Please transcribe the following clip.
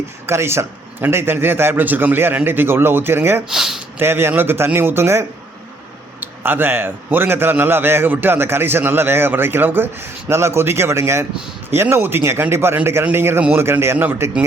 கரைசல் ரெண்டையும் தனித்தனியாக தயார் பண்ணி வச்சுருக்கோம் இல்லையா, ரெண்டையும் தூக்கி உள்ளே ஊற்றிடுங்க. தேவையான அளவுக்கு தண்ணி ஊற்றுங்க. அதை முருங்கைத்தழை நல்லா வேக விட்டு அந்த கரைசல் நல்லா வேக வைக்கிற அளவுக்கு நல்லா கொதிக்க விடுங்க. எண்ணெய் ஊற்றிங்க. கண்டிப்பாக 2 கரண்டிங்கிறது 3 கரண்டி எண்ணெய் விட்டுக்குங்க.